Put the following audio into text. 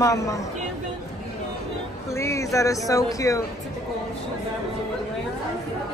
Mama. Please, that is so cute.